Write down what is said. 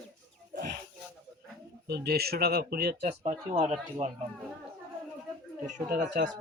তো 150 টাকা courier charge পাঠিয়ে অর্ডারটি কনফার্ম করবেন। 150 টাকা চার্জ।